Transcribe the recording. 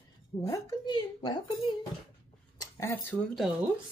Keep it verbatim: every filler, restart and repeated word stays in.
Welcome in, welcome in. I have two of those.